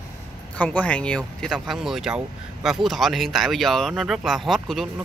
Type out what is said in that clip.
Không có hàng nhiều, chỉ tầm khoảng 10 chậu. Và Phú Thọ này hiện tại bây giờ nó rất là hot cô chú, nó.